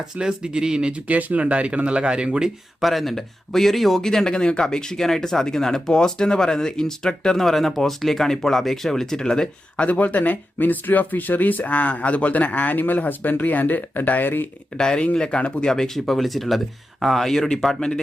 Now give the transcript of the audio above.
Bachelor's degree in എഡ്യൂക്കേഷനിൽ ഉണ്ടായിരിക്കണം എന്നുള്ള കാര്യം കൂടി പറയുന്നുണ്ട്. അപ്പോൾ ഈ ഒരു യോഗ്യത ഉണ്ടെങ്കിൽ നിങ്ങൾക്ക് അപേക്ഷിക്കാനായിട്ട് സാധിക്കുന്നതാണ്. പോസ്റ്റ് എന്ന് പറയുന്നത് ഇൻസ്ട്രക്ടർ എന്ന് പറയുന്ന പോസ്റ്റിലേക്കാണ് ഇപ്പോൾ അപേക്ഷ വിളിച്ചിട്ടുള്ളത്. അതുപോലെ തന്നെ ministry of fisheries, അതുപോലെ തന്നെ animal husbandry and ഡയറിങ്ങിലേക്കാണ് പുതിയ അപേക്ഷ ഇപ്പോൾ വിളിച്ചിട്ടുള്ളത്. ഈ ഒരു ഡിപ്പാർട്ട്മെന്റിന്റെ.